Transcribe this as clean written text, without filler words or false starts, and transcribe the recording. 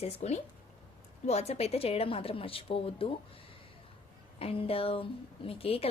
చేసుకుని వాట్సాప్ అయితే చేయడం మాత్రం మర్చిపోవద్దు. అండ్ మీకు ఏ